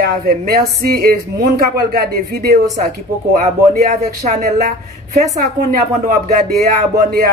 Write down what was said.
Avè m. Mèsi, e moun k ap pral gade videyo sa ki poko abòne avèk chanèl la, fè sa kounye a pandan w ap gade a, abòne.